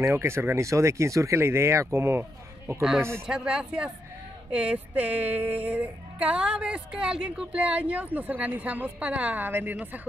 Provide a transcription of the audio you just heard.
Que se organizó, ¿de quién surge la idea? ¿Cómo es? Muchas gracias. Cada vez que alguien cumple años nos organizamos para venirnos a